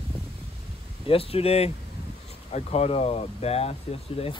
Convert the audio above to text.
Yesterday, I caught a bass yesterday.